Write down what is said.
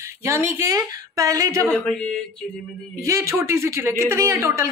यानी कि पहले जब देखो ये चिली मिली, ये छोटी सी चिली कितनी है टोटल?